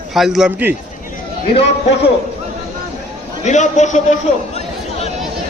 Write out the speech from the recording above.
ফাইজলাম কি? নীরব বসো, নীরব বসো, বসো।